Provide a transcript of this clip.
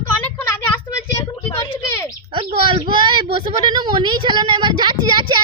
অনেকক্ষণ আগে আসতে বলছি, এখন কি করছো কি? ওই গল্প এই বসে পড়ে না, মনেই ছিল না। এবার যাচ্ছি যাচ্ছি।